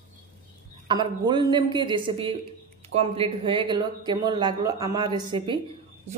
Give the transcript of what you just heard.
আমার গোল নিমকি recipe complete হয়ে গেল। কেমন লাগলো আমার রেসিপি?